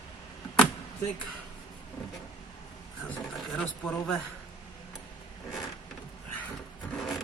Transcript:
Cyk. To są takie rozporowe.